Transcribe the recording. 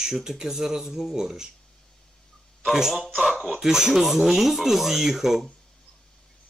Що таке зараз говориш? Та вот так вот. Ти що, з понимаешь, глузду бывает. з'їхав?